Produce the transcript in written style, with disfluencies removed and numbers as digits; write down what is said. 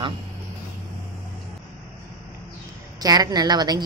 Carrot நல்லா வதங்கி.